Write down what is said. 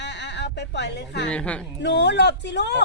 เอาไปปล่อยเลยค่ะ นี่ฮะ หนูหลบสิลูก